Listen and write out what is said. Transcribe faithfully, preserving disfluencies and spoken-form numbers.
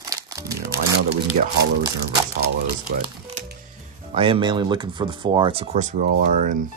You know, I know that we can get holos and reverse holos, but I am mainly looking for the full arts. Of course, we all are, and